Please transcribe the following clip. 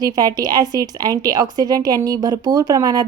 Fatty acids, antioxidant यांनी भरपूर प्रमाणात.